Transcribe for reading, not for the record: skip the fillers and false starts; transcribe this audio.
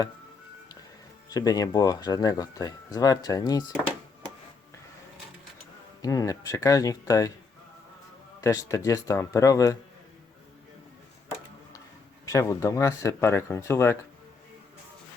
Żeby nie było żadnego tutaj zwarcia, nic. Inny przekaźnik tutaj, też 40 amperowy. Przewód do masy, parę końcówek.